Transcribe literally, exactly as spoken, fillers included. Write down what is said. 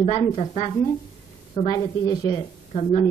Бавница спавме, сабајлето идеше камиони.